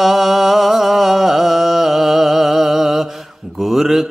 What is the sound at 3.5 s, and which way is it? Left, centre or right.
Mantra, centre.